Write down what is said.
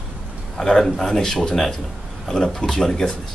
I got a next show tonight, you know. I'm gonna put you on the guest list.